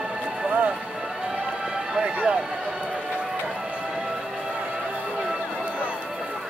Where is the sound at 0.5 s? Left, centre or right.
Right.